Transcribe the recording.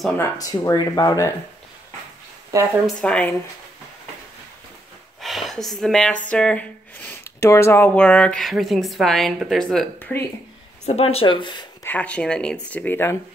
So I'm not too worried about it. Bathroom's fine. This is the master. Doors all work. Everything's fine, but there's a bunch of patching that needs to be done.